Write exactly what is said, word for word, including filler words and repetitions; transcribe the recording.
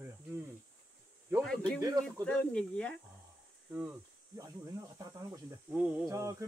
음. 여기서 내- 내려왔었거든. 얘기야? 응. 야, 이거 맨날 왔다 갔다 하는 곳인데. 오, 오. 자, 그.